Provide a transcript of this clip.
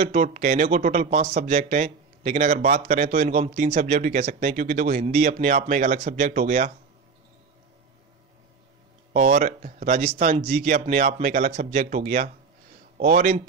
तो कहने को टोटल 5 सब्जेक्ट हैं, लेकिन अगर बात करें तो इनको हम 3 सब्जेक्ट भी कह सकते हैं, क्योंकि देखो हिंदी अपने आप में एक अलग सब्जेक्ट हो गया और राजस्थान जीके अपने आप में एक अलग सब्जेक्ट हो गया, और इन